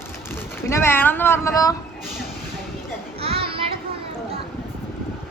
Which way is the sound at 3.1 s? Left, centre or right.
Centre.